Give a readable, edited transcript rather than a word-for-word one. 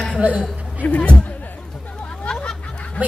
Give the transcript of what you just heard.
คนละอึ ไม่